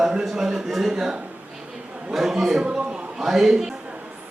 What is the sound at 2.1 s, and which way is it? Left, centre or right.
Speech, centre.